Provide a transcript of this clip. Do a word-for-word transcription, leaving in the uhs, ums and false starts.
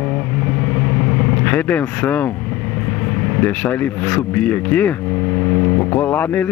Redenção. Deixar ele subir aqui. Vou colar nele.